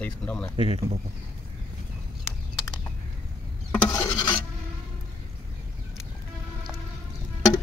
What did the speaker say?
Size undam ne. Eke, eke, bapo.